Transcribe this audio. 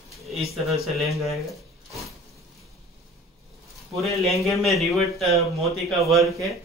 इस तरह से लहंगा आएगा। पूरे लहंगे में रिवर्ट मोती का वर्क है।